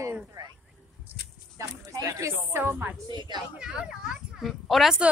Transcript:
Thank you so much. Oh, that's the.